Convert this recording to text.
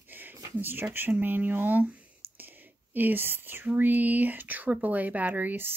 Instruction manual is 3 AAA batteries.